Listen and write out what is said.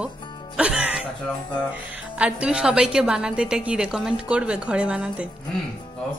কাঁচা লঙ্কা। আর তুমি সবাইকে বানাতে এটা কি রেকমেন্ড করবে ঘরে বানাতে? হুম।